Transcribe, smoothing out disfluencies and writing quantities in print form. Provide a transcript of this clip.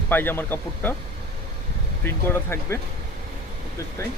পায়জামার কাপড়টা প্রিন্ট করা থাকবে প্রত্যেকটাই।